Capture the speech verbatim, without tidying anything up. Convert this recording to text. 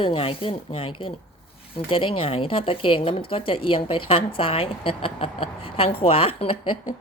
หงายขึ้นหงายขึ้น มันจะได้หงาย ถ้าตะแคงแล้วมันก็จะเอียงไปทางซ้าย ทางขวา